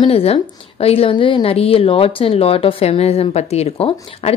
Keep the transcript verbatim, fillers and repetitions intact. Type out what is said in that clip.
Feminism இதில் வந்து நிறைய lots and lot of feminism பற்றி இருக்கும். அடுத்து.